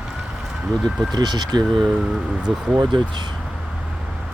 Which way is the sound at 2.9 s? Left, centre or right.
Right.